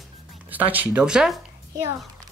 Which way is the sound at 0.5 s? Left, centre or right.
Right.